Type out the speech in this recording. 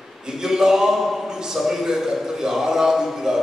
எங்கெல்லாம் கூடி சபையிலே கர்த்தரை ஆராதிக்கிறார்.